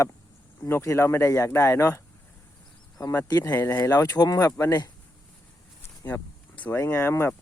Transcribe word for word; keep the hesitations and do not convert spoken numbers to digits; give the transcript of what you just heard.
นกที่เราไม่ได้อยากได้เนาะ เขามาติดให้ให้เราชมครับวันนี้ นี่ครับสวยงามครับ